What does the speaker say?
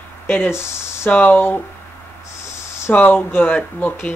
It is so, so good looking.